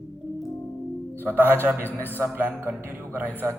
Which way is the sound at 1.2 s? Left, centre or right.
Right.